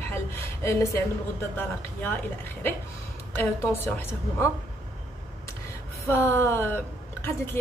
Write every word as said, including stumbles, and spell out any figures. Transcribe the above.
بحال الناس اللي عندهم الغدة الدرقية إلى اخره، tension حتى هما. ف قادت لي.